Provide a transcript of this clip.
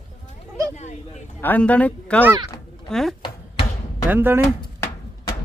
ആ എന്താണ് കൗ? എന്താണ്?